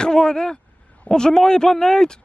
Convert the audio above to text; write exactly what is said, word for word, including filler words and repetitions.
geworden. Onze mooie planeet.